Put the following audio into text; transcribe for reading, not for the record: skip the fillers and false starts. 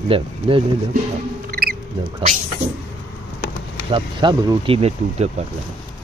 ले ले ले ले, खा ले, खा। सब रोटी में टूटे पड़ रहे।